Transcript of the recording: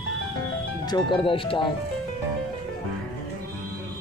Joker the star.